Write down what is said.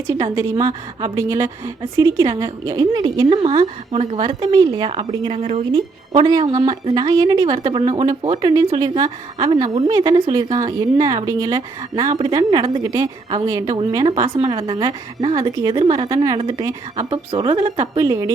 பேசிட்டான் தெரியுமா அப்படிங்கல சிரிக்கிறாங்க. என்னடி என்னம்மா உனக்கு வருத்தமே இல்லையா அப்படிங்கிறாங்க ரோஹிணி. உடனே அவங்க அம்மா, நான் என்னடி வருத்தப்படணும், உன்னை 420ன்னு சொல்லியிருக்கான், அவன் நான் உண்மையை தானே சொல்லியிருக்கான், என்ன அப்படிங்கல. நான் அப்படி தானே நடந்துக்கிட்டேன், அவங்க என்கிட்ட உண்மையான பாசமாக நடந்தாங்க, நான் அதுக்கு எதிர்மாறாக தானே நடந்துட்டேன், அப்போ சொல்கிறதுல தப்பு இல்லையடி.